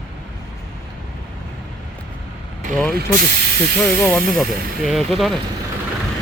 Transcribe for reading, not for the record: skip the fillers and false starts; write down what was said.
야, 이 차도 세차해가 왔는가 봐. 깨끗하네.